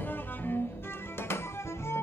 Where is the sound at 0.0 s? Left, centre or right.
Left.